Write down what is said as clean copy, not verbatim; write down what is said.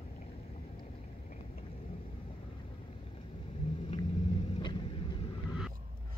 (no speech)